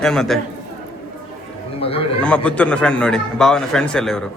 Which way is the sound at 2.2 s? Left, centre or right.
Centre.